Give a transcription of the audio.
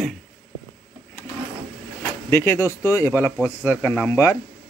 देखिए दोस्तों, ये वाला प्रोसेसर का नंबर।